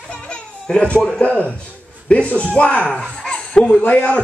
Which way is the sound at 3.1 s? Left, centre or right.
Centre.